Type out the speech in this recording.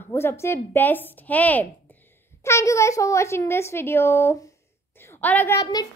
वो सबसे बेस्ट है। Thank you guys for watching this video. और अगर आपने